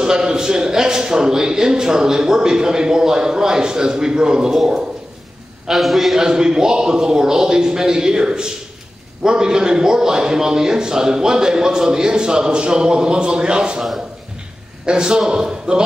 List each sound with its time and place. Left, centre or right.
0.0 s a man's voice: centre
5.7 s a man's voice: centre
6.1 s a man's voice: centre
14.9 s a man's voice: right